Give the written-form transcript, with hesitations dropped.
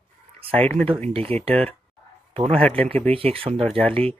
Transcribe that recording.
Side में दो indicator, दोनों हेडलैम्प के बीच एक सुंदर जाली।